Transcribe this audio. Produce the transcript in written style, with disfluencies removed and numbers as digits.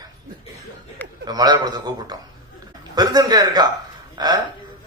மலையாள படத்தை கூப்பிட்டோம். பெருந்தன்மையா இருக்கான்.